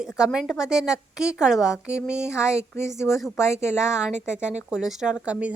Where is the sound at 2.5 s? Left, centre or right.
Left.